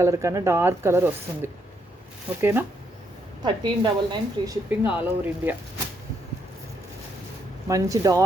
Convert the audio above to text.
Colour కన్నా dark colour వస్తుంది. ఓకేనా? 1399, free shipping all over India. మంచి డార్క్.